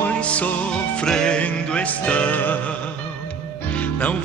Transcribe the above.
Sofrendo estão. Não.